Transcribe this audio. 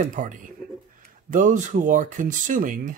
Party, those who are consuming